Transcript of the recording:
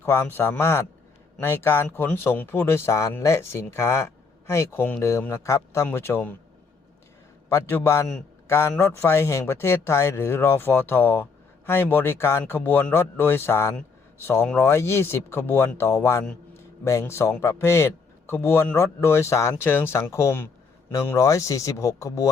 ความสามารถในการขนส่งผู้โดยสารและสินค้าให้คงเดิมนะครับท่านผู้ชม ปัจจุบันการรถไฟแห่งประเทศไทยหรือรฟท ให้บริการขบวนรถโดยสาร 220 ขบวนต่อวัน แบ่ง 2 ประเภท ขบวนรถโดยสารเชิงสังคม 146 ขบวน